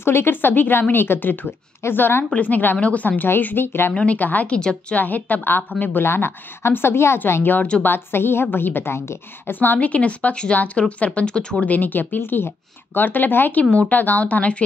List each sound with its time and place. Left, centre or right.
0.0 s a woman's voice: left
2.3 s speech: left
3.3 s a woman's voice: left
3.9 s a woman's voice: left
4.2 s speech: left
4.5 s a woman's voice: centre
4.9 s speech: left
6.0 s a woman's voice: left
9.5 s speech: left
9.8 s a woman's voice: left
11.6 s speech: left
13.7 s a woman's voice: left